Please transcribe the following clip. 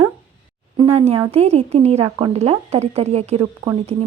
ನಾನು ಯಾವುದೇ ರೀತಿ ನೀರು ಹಾಕ್ಕೊಂಡಿಲ್ಲ, ತರಿ ತರಿಯಾಗಿ ರುಬ್ಕೊಂಡಿದ್ದೀನಿ.